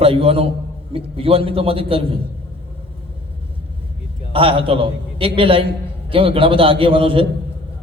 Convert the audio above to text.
યુવાનો, યુવાન મિત્રો માટે કર્યું છે. હા, ચલો, એક બે લાઈન, કેમ કે ઘણા બધા આગેવાનો છે.